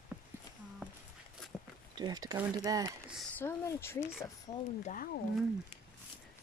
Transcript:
Wow. Do we have to go under there? There's so many trees that have fallen down.